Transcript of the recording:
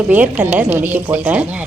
வேர்க்கடலை நுணுக்கி போட்டேன்.